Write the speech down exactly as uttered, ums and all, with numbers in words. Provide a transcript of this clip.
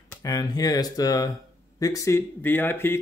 And here is the Vicseed V I P.